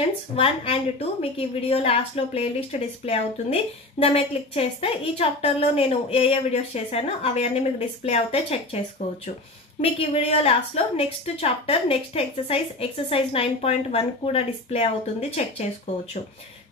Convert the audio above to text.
1 and 2 మీకు ఈ video లాస్ట్లో ప్లేలిస్ట్ డిస్ప్లే అవుతుంది. దాని మీద క్లిక్ చేస్తే ఈ చాప్టర్లో నేను ఏ ఏ వీడియోస్ చేశానో అవి అన్నీ మీకు డిస్ప్లే అవుతాయి, చెక్ చేసుకోవచ్చు. మీకు ఈ వీడియో లాస్ట్లో next chapter, next exercise, exercise 9.1 కూడా డిస్ప్లే అవుతుంది, చెక్ చేసుకోవచ్చు.